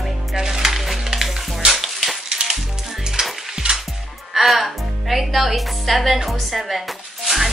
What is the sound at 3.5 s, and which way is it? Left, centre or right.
Music, right.